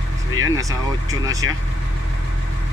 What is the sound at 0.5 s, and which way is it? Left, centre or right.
Speech, centre.